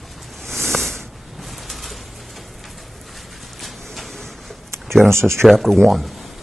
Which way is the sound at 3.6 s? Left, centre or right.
Centre.